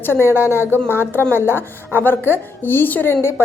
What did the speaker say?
നേടാനാകും. മാത്രമല്ല, അവർക്ക് ഈശ്വരന്റെ